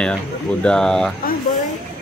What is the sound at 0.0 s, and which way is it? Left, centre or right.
Speech, centre.